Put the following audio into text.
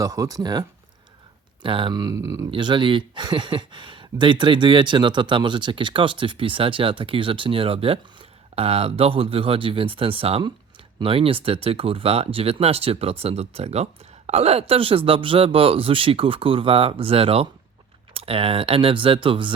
Dochód, nie? Jeżeli day tradujecie, no to tam możecie jakieś koszty wpisać, ja takich rzeczy nie robię. A dochód wychodzi więc ten sam. No i niestety, kurwa, 19% od tego. Ale też jest dobrze, bo zusików, kurwa, zero. NFZ-ów.